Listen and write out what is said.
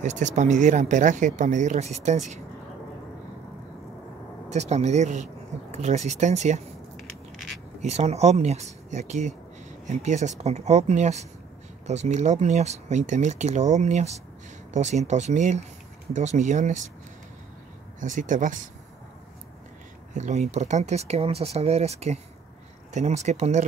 Este es para medir amperaje, para medir resistencia. Este es para medir resistencia. Y son ohmios. Y aquí empiezas con ohmios, 2000 ohmios, 20.000 kiloohmios, 200.000, 2 millones. Así te vas. Y lo importante es que vamos a saber es que tenemos que poner